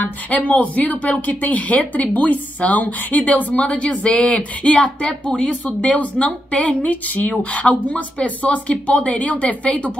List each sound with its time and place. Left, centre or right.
0.0 s speech: left
3.5 s speech: left
5.0 s speech: left